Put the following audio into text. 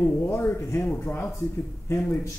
Water, it can handle droughts, it could handle